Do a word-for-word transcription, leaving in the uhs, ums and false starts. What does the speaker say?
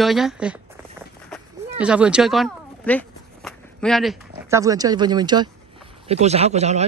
Chơi nhá. Đi. Đi ra vườn chơi con. Đi. Mới ăn đi. Ra vườn chơi, vườn nhà mình chơi. Thì cô giáo, cô giáo nói.